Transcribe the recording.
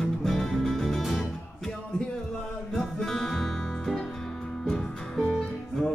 Beyond here lies nothing. No.